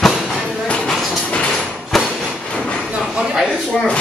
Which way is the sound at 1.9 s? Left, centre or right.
Centre.